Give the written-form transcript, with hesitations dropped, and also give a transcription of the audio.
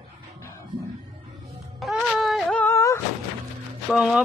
Ay, oh. Pong.